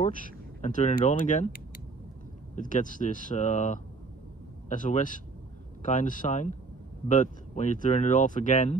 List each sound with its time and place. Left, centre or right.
0.0 s speech: left
2.5 s speech: left